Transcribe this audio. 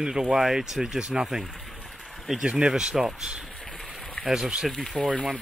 It away to just nothing. It just never stops. As I've said before in one of